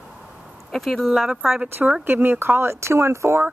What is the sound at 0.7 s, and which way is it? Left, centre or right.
Speech, centre.